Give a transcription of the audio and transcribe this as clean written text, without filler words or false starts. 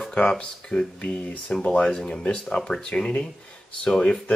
Cups could be symbolizing a missed opportunity. So if